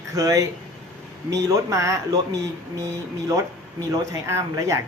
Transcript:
เคย มีรถมารถมีรถ Triumph และอยาก